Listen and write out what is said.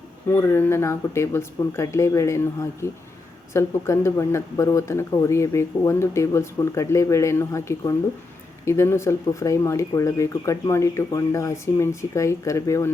3ರಿಂದ 4 table spoon ಕಡಲೆಬೇಳೆಯನ್ನು ಹಾಕಿ ಸ್ವಲ್ಪ ಕಂದು ಬಣ್ಣ ಬರುವ ತನಕ ಹುರಿಯಬೇಕು. 1 ಟೇಬಲ್ ಸ್ಪೂನ್ ಕಡಲೆಬೇಳೆಯನ್ನು ಹಾಕಿಕೊಂಡು ಇದನ್ನು ಸ್ವಲ್ಪ ಫ್ರೈ ಮಾಡಿಕೊಳ್ಳಬೇಕು. ಕಟ್ ಮಾಡಿಟ್ಟುಕೊಂಡ ಹಸಿಮೆಣಸಿಕಾಯಿ, ಕರಿಬೇವನ್ನು.